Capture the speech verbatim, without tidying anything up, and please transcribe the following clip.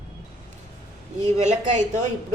ఈ వెలక్కాయతో ఇప్పుడు.